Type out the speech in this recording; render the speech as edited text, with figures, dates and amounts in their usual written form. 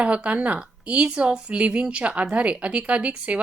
ग्राहकांना ईज ऑफ लिव्हिंगच्या आधारे अधिकाधिक सेवा.